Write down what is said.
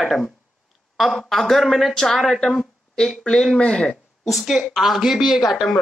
Atom. अब अगर मैंने चार एटम एक प्लेन में है, उसके आगे भी एक एटम।